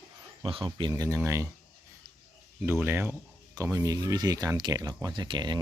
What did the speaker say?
ว่าเขาเปลี่ยนกันยังไง ดูแล้วก็ไม่มีวิธีการแกะหรอกว่าจะแกะยัง